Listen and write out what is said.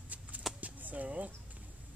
So.